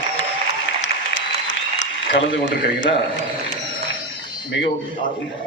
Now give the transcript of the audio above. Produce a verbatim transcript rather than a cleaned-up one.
கலந்து கொண்டிருக்கிறீங்கன்னா மிகவும்.